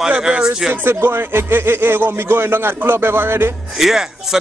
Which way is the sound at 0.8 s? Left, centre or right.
Right.